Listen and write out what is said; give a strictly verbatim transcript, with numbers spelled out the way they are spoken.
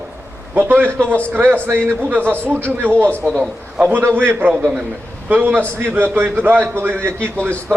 Бо той, хто воскресне і не буде засуджений Господом, а буде виправданим, той унаслідує той рай, коли, який колись.